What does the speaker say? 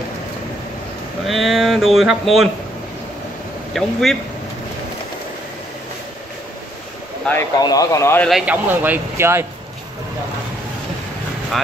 Đuôi hấp môn. Chống VIP. Đây còn nữa, để lấy chống lên quay chơi.